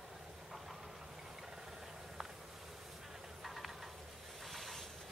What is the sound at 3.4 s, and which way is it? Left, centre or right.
Stir, centre.